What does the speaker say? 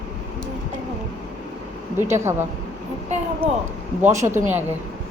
দুইটা খাবা? একটা খাবো। বসো তুমি আগে।